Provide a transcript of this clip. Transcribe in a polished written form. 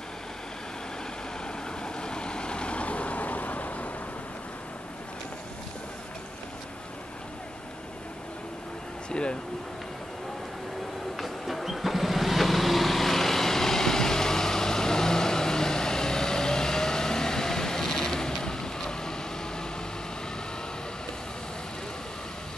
See you later.